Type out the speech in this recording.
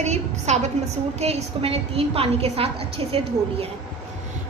करीब साबुत मसूर थे, इसको मैंने 3 पानी के साथ अच्छे से धो लिया है।